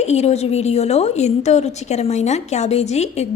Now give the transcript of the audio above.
ఈరోజు వీడియోలో ఎంతో రుచికరమైన క్యాబేజీ ఎగ్